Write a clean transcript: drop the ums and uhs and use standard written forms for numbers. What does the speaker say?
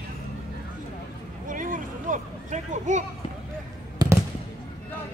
Vur, iyi vurursun, vur. Çek vur, vur.